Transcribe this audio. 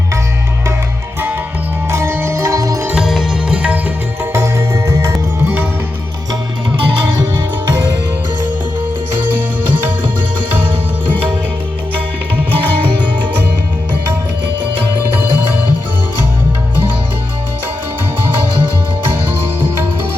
(no speech)